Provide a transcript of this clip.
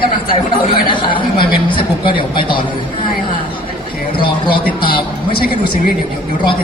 กำลังใจพวกเราด้วยนะคะ คือมาเป็นเสร็จปุ๊บก็เดี๋ยวไปต่อเลย ใช่ค่ะ โอเครอติดตามไม่ใช่แค่ดูซีรีส์เดี๋ยวรอติด